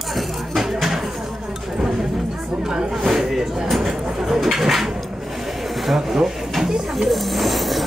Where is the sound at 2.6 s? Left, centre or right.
Right.